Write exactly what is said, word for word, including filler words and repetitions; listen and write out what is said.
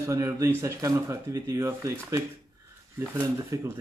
When you're doing such kind of activity, you have to expect different difficulties.